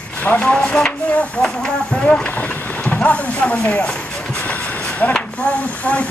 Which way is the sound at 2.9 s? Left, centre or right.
Left.